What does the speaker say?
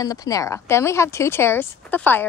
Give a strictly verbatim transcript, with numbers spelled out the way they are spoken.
And the Panera. Then we have two chairs, the fire.